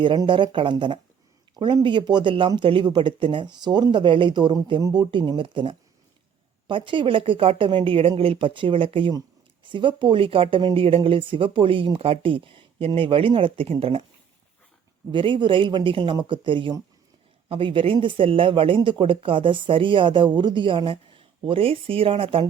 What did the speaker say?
இரண்டர கலந்தன. குழம்பிய போதெல்லாம் தெளிவுபடுத்தின. சோர்ந்த வேளைதோறும் தெம்பூட்டி நிமிர்த்தின. பச்சை விளக்கு காட்ட வேண்டிய இடங்களில் பச்சை விளக்கையும், சிவப்பொளி காட்ட வேண்டிய இடங்களில் சிவப்பொளியையும் காட்டி என்னை வழி நடத்துகின்றன. விரைவு ரயில் வண்டிகள் நமக்கு தெரியும். அவை விரைந்து செல்ல வளைந்து கொடுக்காத, சரியாத, உறுதியான, ஒரே சீரான தண்ட.